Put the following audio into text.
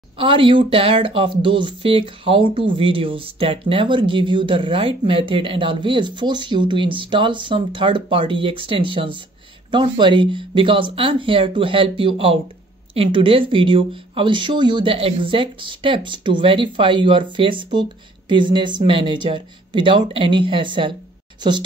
Are you tired of those fake how-to videos that never give you the right method and always force you to install some third-party extensions? Don't worry, because I'm here to help you out. In today's video, I will show you the exact steps to verify your Facebook Business Manager without any hassle. So